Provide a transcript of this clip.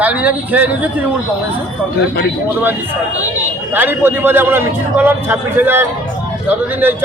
চাকরি নাকি খেয়ে নিয়েছে তৃণমূল কংগ্রেসের সরকার, মমতা ব্যানার্জির সরকার। তারই প্রতিবাদে আমরা মিছিল করলাম। 26,000 যতদিন এই।